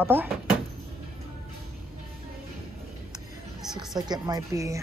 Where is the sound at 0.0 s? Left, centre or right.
Centre.